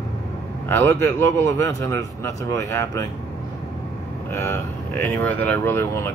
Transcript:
I look at local events and there's nothing really happening anywhere that I really want to